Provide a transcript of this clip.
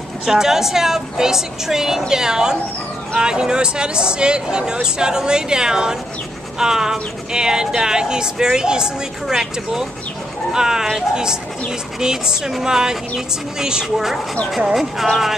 Exactly. He does have basic training down. He knows how to sit. He knows how to lay down. And he's very easily correctable. He needs some leash work. Okay.